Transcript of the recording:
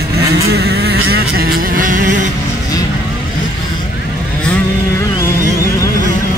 (no speech)